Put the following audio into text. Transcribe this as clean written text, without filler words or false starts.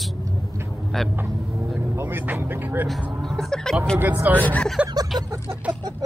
Homies in the crypt. Off to a good start.